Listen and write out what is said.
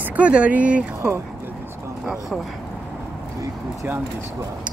دیسکو داری؟ خب. اینجا دیسکو هم داره. خب. توی کوچه هم دیسکو هست.